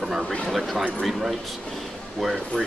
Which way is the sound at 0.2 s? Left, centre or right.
Left.